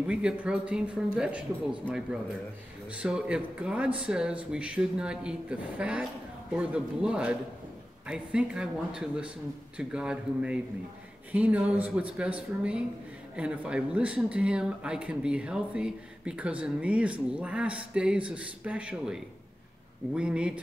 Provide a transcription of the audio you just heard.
We get protein from vegetables, my brother. Yes. So if God says we should not eat the fat or the blood, I think I want to listen to God who made me. He knows what's best for me, and if I listen to him, I can be healthy, because in these last days especially, we need